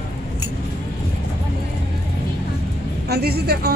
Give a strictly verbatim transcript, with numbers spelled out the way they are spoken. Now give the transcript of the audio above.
And this is the